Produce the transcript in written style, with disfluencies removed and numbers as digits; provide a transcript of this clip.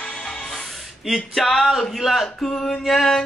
Ical gila ku nyanyi.